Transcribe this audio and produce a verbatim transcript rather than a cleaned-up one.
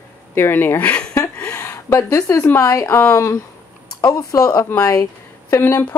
They're in there. But this is my um, overflow of my feminine